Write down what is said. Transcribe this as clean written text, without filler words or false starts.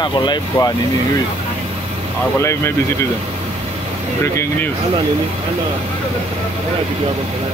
Ako live kwa nini huyu? Ako live maybe Citizen. Breaking news. Ana nini? Ana kitu yako.